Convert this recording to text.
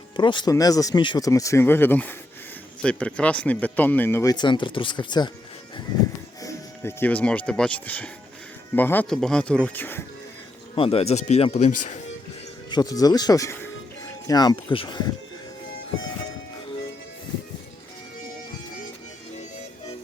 Просто не засмічуватимуть своїм виглядом цей прекрасний бетонний новий центр Трускавця, який ви зможете бачити ще багато-багато років. О, давайте зараз підійдемо, подивимося, що тут залишилось. Я вам покажу.